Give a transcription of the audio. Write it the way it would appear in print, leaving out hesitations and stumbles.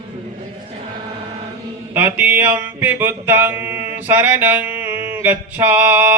Tatiyampi buddhaṃ saraṇaṃ gacchāmi.